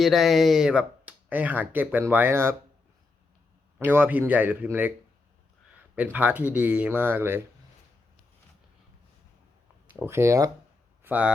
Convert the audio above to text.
ได้แบบให้หาเก็บกันไว้นะครับ ไม่ว่าพิมพ์ใหญ่หรือพิมพ์เล็ก เป็นพระที่ดีมากเลย โอเคครับ ฝาก